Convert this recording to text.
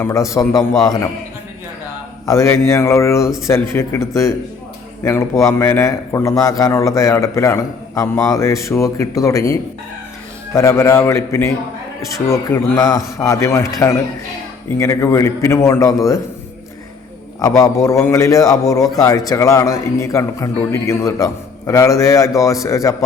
നമ്മുടെ സ്വന്തം വാഹനം. അത് കഴിഞ്ഞ് ഞങ്ങളൊരു സെൽഫിയൊക്കെ എടുത്ത് ഞങ്ങൾ അമ്മേനെ കൊണ്ടുവന്നാക്കാനുള്ള തയ്യാറെടുപ്പിലാണ്. അമ്മ അതേ ഷൂ ഒക്കെ ഇട്ട് തുടങ്ങി. പരപരാ വെളുപ്പിന് ഷൂ ഒക്കെ ഇടുന്ന ആദ്യമായിട്ടാണ് ഇങ്ങനെയൊക്കെ വെളുപ്പിന് പോകേണ്ട വന്നത്. അപ്പോൾ അപൂർവങ്ങളിൽ അപൂർവ കാഴ്ചകളാണ് ഇനി കണ്ടുകൊണ്ടിരിക്കുന്നത് കേട്ടോ. ഒരാളിതേ ദോശ.